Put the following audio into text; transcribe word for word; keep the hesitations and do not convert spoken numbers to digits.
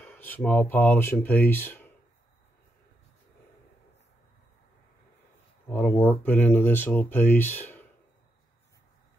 Small polishing piece. A lot of work put into this little piece.